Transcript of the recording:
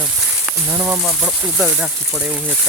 નણવામાં પણ ઉતાવળ રાખવી પડે એવું છે.